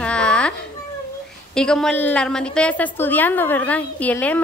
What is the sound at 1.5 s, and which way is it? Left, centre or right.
A woman's voice, centre.